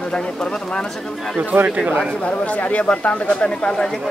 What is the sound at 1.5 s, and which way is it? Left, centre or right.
Speech, right.